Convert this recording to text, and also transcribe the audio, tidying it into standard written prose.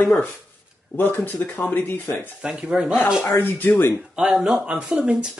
Murph, welcome to the Comedy Defect. Thank you very much. How are you doing? I am not. I'm full of mince.